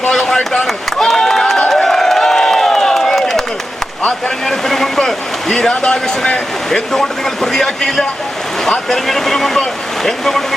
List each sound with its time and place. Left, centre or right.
0.1 s chop: centre
1.0 s a sound: centre
4.4 s speech: centre